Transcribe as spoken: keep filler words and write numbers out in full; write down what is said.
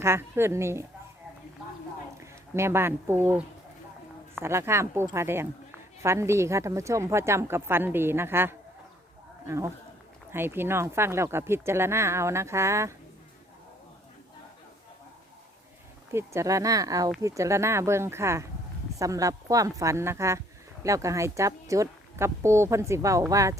ค่ะคืนนี้ แม่บ้านปู สารคามปูผาแดงฟันดีค่ะท่านผู้ชมพ่อจำกับฟันดีนะคะ เอา ให้พี่น้องฟังแล้วกับพิจารณาเอานะคะ พิจารณาเอาพิจารณาเบิ่งค่ะสำหรับความฝันนะคะ แล้วก็ให้จับจุดกับปูเพิ่นสิเว้าว่า